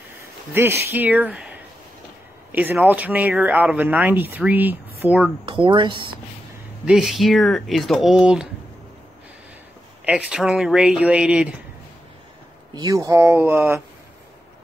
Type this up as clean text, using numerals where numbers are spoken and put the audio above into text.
This here is an alternator out of a 93 Ford Taurus. This here is the old externally regulated U-Haul.